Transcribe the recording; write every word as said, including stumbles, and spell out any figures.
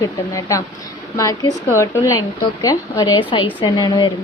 കിട്ടുന്നത് കേട്ടോ. ബാക്കി സ്കേർട്ടും ലെങ്ത്തും ഒക്കെ ഒരേ സൈസ് തന്നെയാണ് വരുന്നത്.